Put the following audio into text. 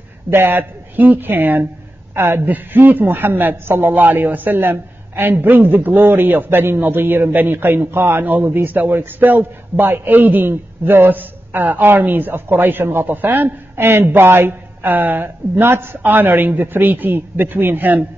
That he can defeat Muhammad sallallahu alayhi wasallam and bring the glory of Bani Nadir and Bani Qaynuqa and all of these that were expelled by aiding those armies of Quraysh and Ghatafan, and by not honoring the treaty between him